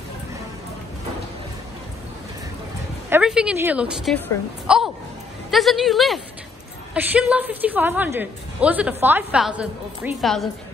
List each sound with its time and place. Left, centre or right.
3.1 s a woman's voice: centre